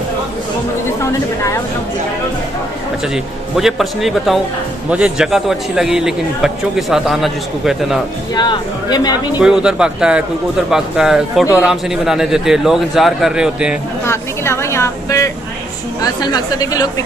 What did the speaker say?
वो मुझे जिस तरह उन्होंने बनाया उतना मुझे। अच्छा जी, मुझे पर्सनली बताऊं, मुझे जगह तो अच्छी लगी, लेकिन बच्चों के साथ आना जिसको कहते हैं ना, या ये मैं भी नहीं। कोई उधर भागता है, कोई उधर भागता है, फोटो आराम से नहीं बनाने देते, लोग इंतज़ार कर रहे होते हैं। भागने के अलावा यहाँ पर असल मकसद है कि लोग।